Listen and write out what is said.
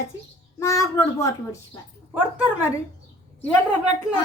నాకు రెండు పోట్లు పడిచిపోయి. కొడతారు మరి. ఏళ్ళ పెట్టలే.